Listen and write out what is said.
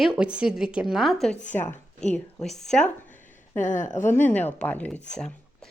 І оці дві кімнати, оця і ось ця, вони не опалюються.